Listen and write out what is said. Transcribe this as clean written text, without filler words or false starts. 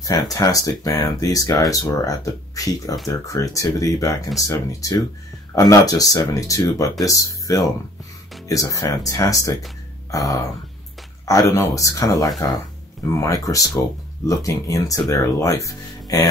Fantastic band. These guys were at the peak of their creativity back in 72. Not just 72, but this film is a fantastic, I don't know, it's kind of like a microscope looking into their life.